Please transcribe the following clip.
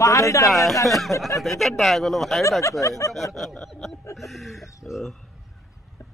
त्याच्यात टाक, बोलो बाहेर टाकतोय.